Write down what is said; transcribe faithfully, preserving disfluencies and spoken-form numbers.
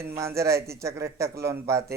मांजर आहे तिच्याकडे टक लावून पाहते.